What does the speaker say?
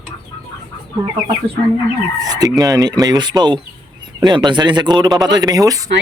Napapatos man yan. Stig nga ni, may hose pa oh. Ano yan, pansalin sa krudo pa ba to? May hose?